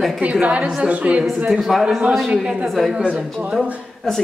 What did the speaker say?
Tem vários da coisa, tem vários Ashwins aí com a gente. Então, assim,